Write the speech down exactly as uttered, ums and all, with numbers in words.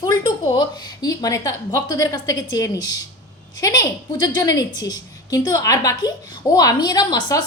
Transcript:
ফুলটুকু ই মানে তা ভক্তদের কাছ থেকে চেয়ে নিস, সে নে, পুজোর জন্য নিচ্ছিস, কিন্তু আর বাকি ও আমি এরা মাসাজ।